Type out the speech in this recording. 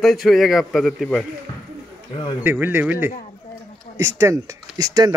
छु एक हप्ता जति भयो। उहिले उहिले स्ट्यान्ड स्ट्यान्ड।